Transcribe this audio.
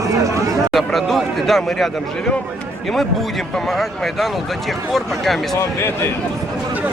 За продукты, да, мы рядом живем, и мы будем помогать Майдану до тех пор, пока мы.